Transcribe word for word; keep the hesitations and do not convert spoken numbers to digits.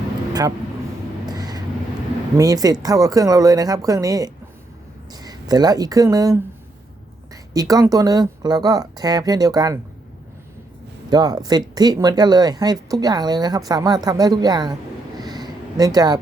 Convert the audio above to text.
ครับ มีสิทธิ์เท่ากับเครื่องเราเลยนะครับ เครื่องนี้ เสร็จแล้วอีกเครื่องหนึ่งอีกกล้องตัวหนึ่งเราก็แชร์เช่นเดียวกัน ก็สิทธิเหมือนกันเลยให้ทุกอย่างเลยนะครับ สามารถทำได้ทุกอย่าง เนื่องจาก